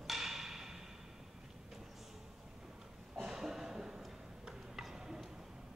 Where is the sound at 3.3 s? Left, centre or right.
Centre.